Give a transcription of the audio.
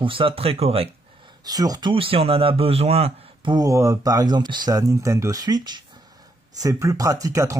Trouve ça très correct. Surtout si on en a besoin pour, par exemple, sa Nintendo Switch. C'est plus pratique à